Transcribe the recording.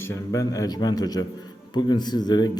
Ben Ercüment Hoca. Bugün sizlere